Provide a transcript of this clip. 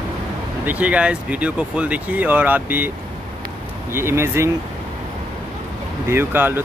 देखिए guys, video को full देखिए और आप भी ये अमेजिंग व्यू का लुत्फ।